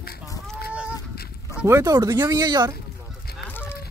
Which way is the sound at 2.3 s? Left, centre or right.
Right.